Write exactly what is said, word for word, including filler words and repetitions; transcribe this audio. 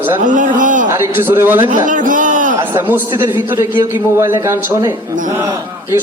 আল্লাহর ঘর। আর একটু জোরে বলেন না। আল্লাহর ঘর। আচ্ছা, মসজিদের ভিতরে কেউ কি মোবাইলে গান শোনে? কেউ?